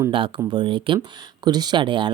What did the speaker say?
ഉണ്ടാക്കുമ്പോഴേക്കും കുരിശടയാളം.